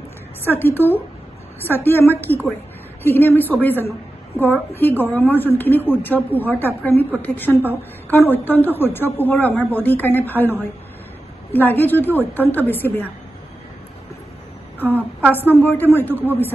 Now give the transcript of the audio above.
ছাতি আমাক কি কৰে সেইখিনি আমি চবেই জানো। সেই গৰমৰ যোনখিনি সূৰ্যৰ পোহৰ, তাৰ পৰা আমি প্ৰটেকশ্যন পাওঁ, কাৰণ অত্যন্ত সূৰ্যৰ পোহৰো আমাৰ বডিৰ কাৰণে ভাল নহয়, লাগে যদিও অত্যন্ত বেছি বেয়া। 5 নম্বৰতে মই এইটো ক'ব বিচাৰিম।